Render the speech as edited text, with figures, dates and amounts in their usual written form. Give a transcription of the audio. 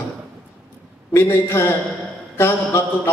មានន័យថាការកំណត់គោលដៅ។